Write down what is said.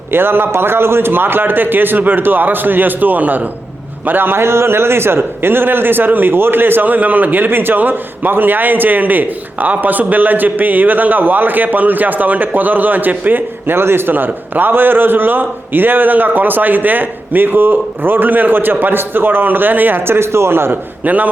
ఏదన్నా పథకాల గురించి మాట్లాడితే కేసులు పెడుతూ అరెస్టులు చేస్తూ ఉన్నారు. మరి ఆ మహిళలు నిలదీశారు. ఎందుకు నిలదీశారు? మీకు ఓట్లు వేసాము, మిమ్మల్ని గెలిపించాము, మాకు న్యాయం చేయండి, ఆ పసుపు బిల్ల అని చెప్పి ఈ విధంగా వాళ్ళకే పనులు చేస్తామంటే కుదరదు అని చెప్పి నిలదీస్తున్నారు. రాబోయే రోజుల్లో ఇదే విధంగా కొనసాగితే మీకు రోడ్ల మీదకి వచ్చే పరిస్థితి కూడా ఉండదు అని హెచ్చరిస్తూ ఉన్నారు. నిన్న.